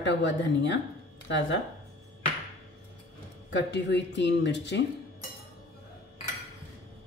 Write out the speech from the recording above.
कटा हुआ धनिया ताज़ा, कटी हुई 3 मिर्चें।